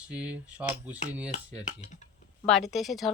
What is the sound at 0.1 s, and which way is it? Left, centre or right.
Speech, centre.